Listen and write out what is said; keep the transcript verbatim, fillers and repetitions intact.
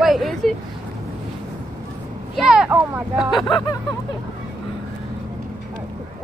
Wait, is it? Yeah! Oh my god.